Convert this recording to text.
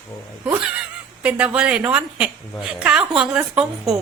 เป็นแต่บ่ได้นอนแหะ บ่ได้ ข้าห่วงแต่ทรงผ